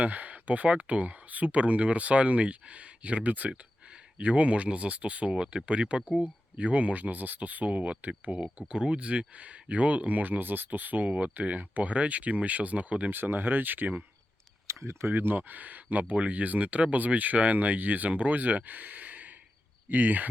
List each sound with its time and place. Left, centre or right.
0.0 s speech: right
5.3 s speech: right
8.5 s speech: right
13.1 s speech: right
15.0 s speech: right